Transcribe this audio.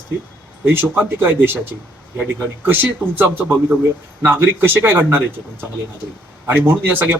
असतील तर ही शोकांतिका आहे देशाची. या ठिकाणी कसे तुमचं आमचं भवितव्य, नागरिक कसे काय घडणार याच्यातून चांगले नागरिक? आणि म्हणून या सगळ्या.